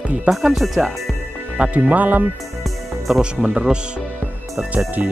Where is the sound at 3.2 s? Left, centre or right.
Centre.